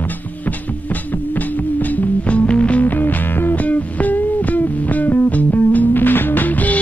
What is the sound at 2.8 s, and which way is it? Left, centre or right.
Music, left.